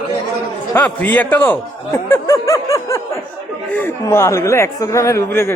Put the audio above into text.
হ্যাঁ, ফ্রি একটা তো। মালগুলো 100 গ্রামের উপরে।